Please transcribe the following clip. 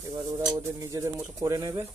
এবার ওরা ওদের নিজেদের মতো করে নেবে।